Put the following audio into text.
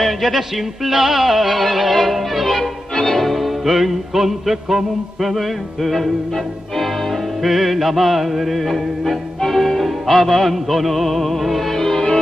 Desinflado, te encontré como un pebete que la madre abandonó.